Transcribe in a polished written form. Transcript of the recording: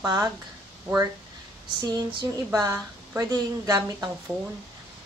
Pag-work since yung iba pwedeng gamit ang phone.